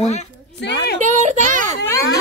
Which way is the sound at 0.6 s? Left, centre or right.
Left.